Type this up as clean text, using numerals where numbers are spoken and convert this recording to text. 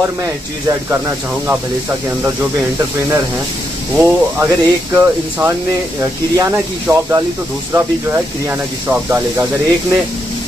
और मैं चीज़ ऐड करना चाहूँगा, भलेसा के अंदर जो भी एंटरप्रेनर हैं, वो अगर एक इंसान ने किरियाना की शॉप डाली तो दूसरा भी जो है किरियाना की शॉप डालेगा। अगर एक ने